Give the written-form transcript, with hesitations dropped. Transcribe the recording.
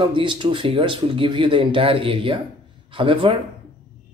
Of these two figures will give you the entire area. However,